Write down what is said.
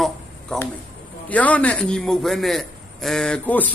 ကောင်းတယ်။တရားနဲ့အညီမဟုတ်ဘဲနဲ့ အဲကို